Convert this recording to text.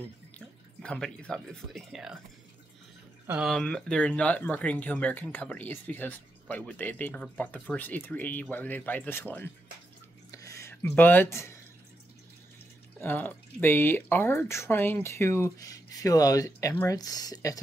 Companies, obviously, yeah. They're not marketing to American companies because why would they? They never bought the first A380, why would they buy this one? But they are trying to feel out Emirates,